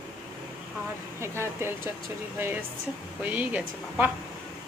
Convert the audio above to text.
আর এখানে তেল চচ্চড়ি হয়ে এসছে, হয়েই গেছে বাবা।